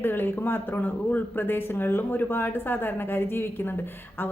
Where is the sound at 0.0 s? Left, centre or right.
Left.